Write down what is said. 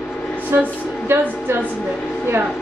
So doesn't it? Yeah.